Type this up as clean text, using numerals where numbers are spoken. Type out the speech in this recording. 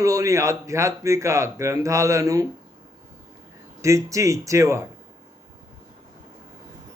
లోని ఆధ్యాత్మిక గ్రంథాలను తెచ్చి ఇచ్చేవాడు.